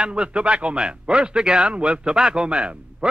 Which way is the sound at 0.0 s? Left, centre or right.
Right.